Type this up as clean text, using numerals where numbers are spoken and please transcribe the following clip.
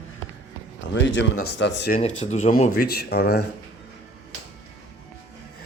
A my idziemy na stację, nie chcę dużo mówić, ale.